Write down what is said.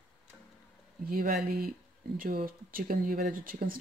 ये वाला जो चिकन।